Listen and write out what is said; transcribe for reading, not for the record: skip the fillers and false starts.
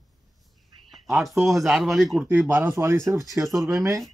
800 1000 वाली कुर्ती, 1200 वाली सिर्फ 600 रुपये में।